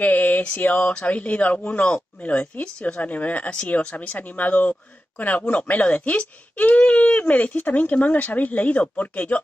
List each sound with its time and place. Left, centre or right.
0.0 s speech: left